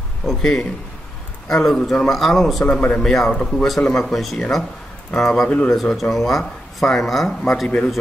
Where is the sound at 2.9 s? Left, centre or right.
Centre.